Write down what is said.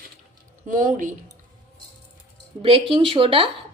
Mouri, baking soda.